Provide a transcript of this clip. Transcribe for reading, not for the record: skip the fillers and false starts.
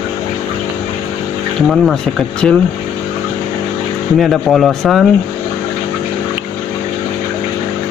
Cuman masih kecil. Ini ada polosan.